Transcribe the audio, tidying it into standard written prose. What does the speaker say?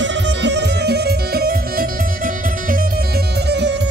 (no speech)